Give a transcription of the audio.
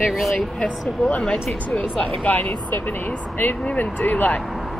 They're really personable, and my teacher was like a guy in his 70s, and he didn't even do like